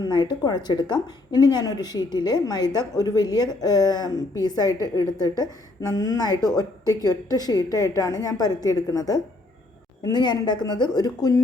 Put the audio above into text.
നന്നായിട്ട് കുഴച്ചെടുക്കാം. ഇനി ഞാനൊരു ഷീറ്റിൽ മൈദ ഒരു വലിയ പീസായിട്ട് എടുത്തിട്ട് നന്നായിട്ട് ഒറ്റയ്ക്ക് ഒറ്റ ഷീറ്റായിട്ടാണ് ഞാൻ പരത്തിയെടുക്കുന്നത്. ഇന്ന് ഞാൻ ഉണ്ടാക്കുന്നത് ഒരു കുഞ്ഞ്